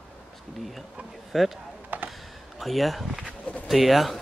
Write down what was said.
Jeg skal lige have fat. Og ja, det er.